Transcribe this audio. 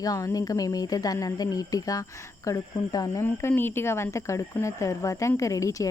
ఉంది. ఇంకా మేమైతే దాన్ని అంతా నీట్గా కడుక్కుంటా ఉన్నాం. ఇంకా నీట్గా అవంతా కడుక్కున్న తర్వాత ఇంకా రెడీ.